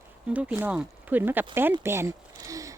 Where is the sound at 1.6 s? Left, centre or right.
Centre.